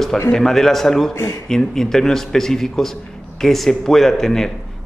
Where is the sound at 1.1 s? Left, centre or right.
Left.